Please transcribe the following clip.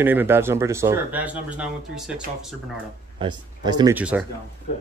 Your name and badge number, just so. Sure, badge number is 9136, Officer Bernardo. Nice. Nice to meet you, sir. Good.